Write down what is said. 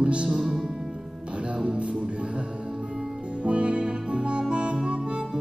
Para un funeral.